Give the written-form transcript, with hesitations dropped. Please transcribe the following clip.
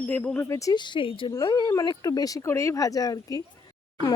দেবো ভেবেছি, সেই জন্যই মানে একটু বেশি করেই ভাজা আর কি।